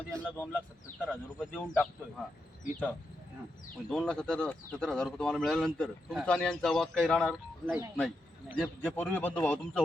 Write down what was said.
यांना 2,77,000 रुपये देऊन टाकतोय इथं. मग 2,77,000 रुपये तुम्हाला मिळाल्यानंतर तुमचा आणि यांचा वाद काही राहणार नाही. नाही. जे जे पूर्वी बंधुभाव तुमचा.